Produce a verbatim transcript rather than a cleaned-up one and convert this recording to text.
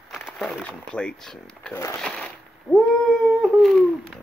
Probably some plates and cups. Woo!